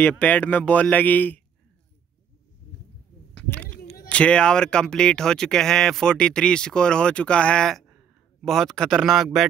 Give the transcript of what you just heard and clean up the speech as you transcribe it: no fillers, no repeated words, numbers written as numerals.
ये पैड में बॉल लगी। 6 ओवर कंप्लीट हो चुके हैं, 43 स्कोर हो चुका है। बहुत खतरनाक बैट।